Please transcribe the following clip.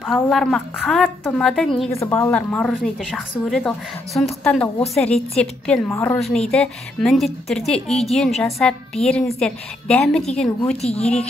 Балаларыма қатты ұнады. Негізі балалар мороженыйды жақсы көреді ғой. Сондықтан да осы рецептпен мороженыйды міндетті түрде үйден жасап беріңіздер. Дәмі деген өте ерекше.